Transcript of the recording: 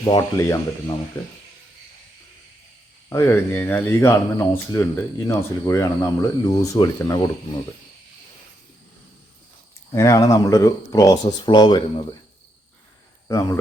ബോട്ടിൽ ചെയ്യാൻ പറ്റും നമുക്ക്. അത് കഴിഞ്ഞ് കഴിഞ്ഞാൽ ഈ കാണുന്ന നോസിലുണ്ട്. ഈ നോസിൽ കൂടിയാണ് നമ്മൾ ലൂസ് വെളിച്ചെണ്ണ കൊടുക്കുന്നത്. അങ്ങനെയാണ് നമ്മളുടെ ഒരു പ്രോസസ് ഫ്ലോ വരുന്നത്. നമ്മുടെ.